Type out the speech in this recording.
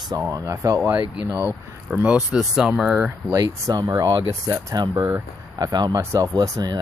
Song. I felt like, you know, for most of the summer, late summer, August, September, I found myself listening to